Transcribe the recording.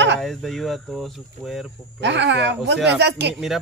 Es velluda todo su cuerpo, pues, o sea, vos pensás que mira.